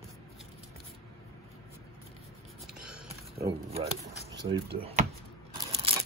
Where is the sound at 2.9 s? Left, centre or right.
Centre.